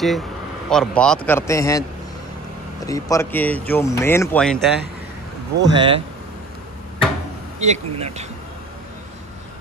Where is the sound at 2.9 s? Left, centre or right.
Centre.